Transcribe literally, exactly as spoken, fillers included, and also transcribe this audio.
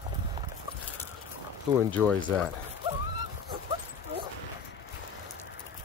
Who enjoys that?